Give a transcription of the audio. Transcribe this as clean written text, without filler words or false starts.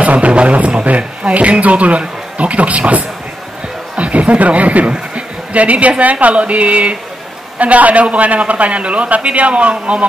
さんと呼ばれますので、現像と言われるとドキドキします。 Saya tidak mengerti loh. Jadi biasanya kalau di enggak ada hubungannya dengan pertanyaan dulu, tapi dia mau ngomong.